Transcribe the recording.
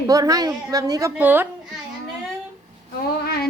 เปิดให้แบบนี้ก็เปิด อ้ายอันนึง โอ้ อ้าย